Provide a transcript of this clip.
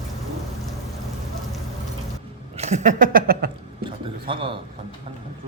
자대를 사과 한.